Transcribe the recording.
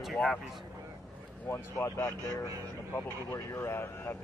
Two copies. One squad back there, and then probably where you're at have.